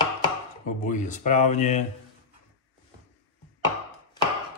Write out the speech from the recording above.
Obojí je správně.